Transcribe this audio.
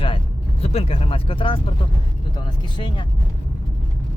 Зупинка громадського транспорту, тут у нас кишеня.